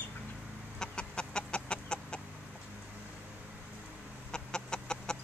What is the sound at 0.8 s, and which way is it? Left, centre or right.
Chicken, centre.